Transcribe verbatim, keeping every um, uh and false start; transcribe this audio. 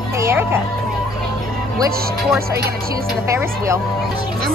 Hey, Erica, which horse are you gonna choose in the Ferris wheel?